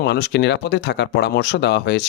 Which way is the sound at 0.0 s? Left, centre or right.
Left.